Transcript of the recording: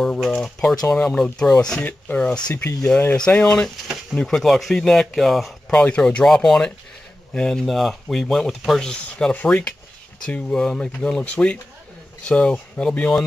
Parts on it. I'm going to throw a CPASA on it, new quick lock feed neck, probably throw a drop on it. And we went with the purchase, got a Freak to make the gun look sweet. So that'll be on.